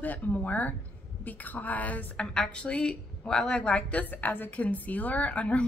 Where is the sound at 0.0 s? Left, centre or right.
Left.